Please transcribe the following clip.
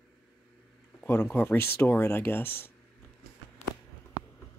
Quote-unquote restore it, I guess.